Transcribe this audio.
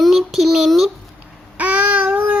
นิดทีละนิด อ้าว